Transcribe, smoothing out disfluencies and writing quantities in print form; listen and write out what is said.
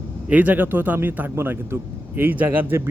এই জায়গা তো হয়তো আমি থাকবো না, কিন্তু এই জায়গার যে।